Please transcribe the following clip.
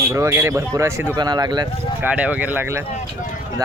घुंगरू वगैरे भरपूर अशी दुकानं लागल्यात, गाड्या वगैरे लागल्यात.